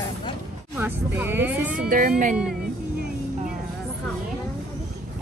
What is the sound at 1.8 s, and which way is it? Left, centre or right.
Speech, right.